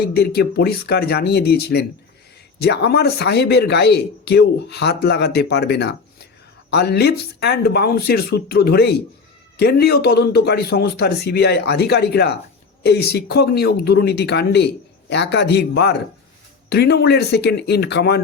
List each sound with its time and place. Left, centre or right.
0.0 s speech: left